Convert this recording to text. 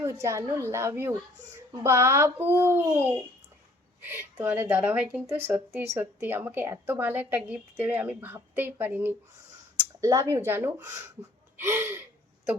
Janu, love you বাবু। তোমাদের দাদাভাই কিন্তু সত্যি সত্যি আমাকে এত ভালো একটা গিফট দেবে আমি ভাবতেই পারিনি। লাভ you জানু। তো।